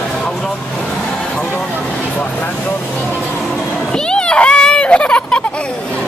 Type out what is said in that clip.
Hold on. Hold on. Right, hands on. Yeah!